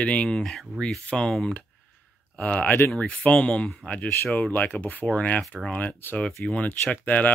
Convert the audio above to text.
Getting refoamed. I didn't refoam them. I just showed like a before and after on it. So if you want to check that